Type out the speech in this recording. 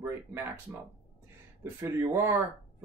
Rate maximum. The fitter you are,